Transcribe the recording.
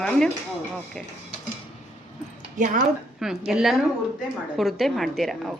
Ma'am ನೀವು? Okay. ಯಾವ ಎಲ್ಲನೂ ಹುರಿದೇ ಮಾಡೋದು. ಹುರಿದೇ ಮಾಡ್ತೀರಾ?